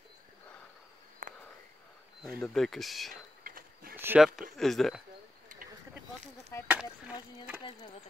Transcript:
And the biggest ship is there. Ако искате после за хайперлапс, може ние да влезем вътре.